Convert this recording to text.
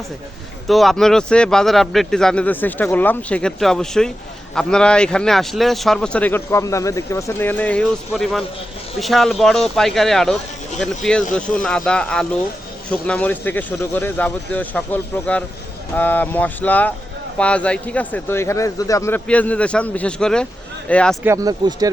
আছে। তো আপনার হচ্ছে বাজার আপডেটটি জানাতে চেষ্টা করলাম। সেক্ষেত্রে অবশ্যই আপনারা এখানে আসলে সর্বোচ্চ রেকর্ড কম দামে দেখতে পাচ্ছেন। এখানে হিউজ পরিমাণ বিশাল বড় পাইকারি আড়ত। এখানে পেঁয়াজ, রসুন, আদা, আলু, শুকনা মরিচ থেকে শুরু করে যাবতীয় সকল প্রকার মশলা পাওয়া যায়, ঠিক আছে। তো এখানে যদি আপনারা পেঁয়াজ নিতে চান, বিশেষ করে আজকে আপনার কুষ্টিয়ার।